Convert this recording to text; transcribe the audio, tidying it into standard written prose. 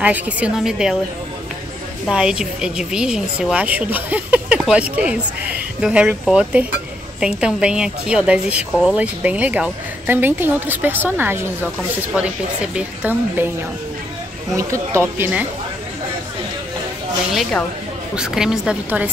Ah, esqueci o nome dela. Da Edwiges, eu acho. Eu acho que é isso. Do Harry Potter. Tem também aqui, ó, das escolas, bem legal. Também tem outros personagens, ó, como vocês podem perceber também, ó. Muito top, né? Bem legal. Os cremes da Victoria's.